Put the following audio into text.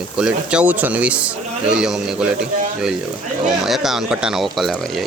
Quality 1420. જોઈ લો મગની quality જોઈ લો ભાઈ. 51 કટ્ટાનો વકલ હે ભાઈ, જોઈ.